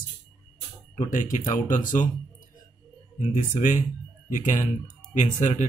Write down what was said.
To take it out also. In this way you can insert it.